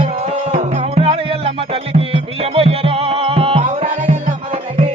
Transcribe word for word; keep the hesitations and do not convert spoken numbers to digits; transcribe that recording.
మావురాల ఎల్లమ్మ తల్లికి బియ్యం పోయ్యరో.